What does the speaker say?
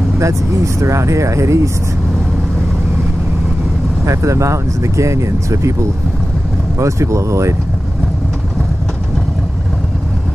That's east around here. I head east. Head for the mountains and the canyons where most people avoid.